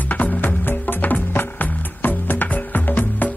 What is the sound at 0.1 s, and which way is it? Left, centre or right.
Music, left.